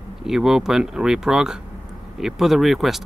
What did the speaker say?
You open Reprog, you put the request